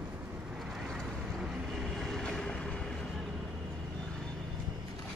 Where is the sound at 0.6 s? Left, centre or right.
Centre.